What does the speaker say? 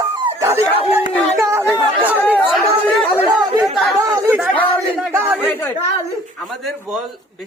আমাদের বল।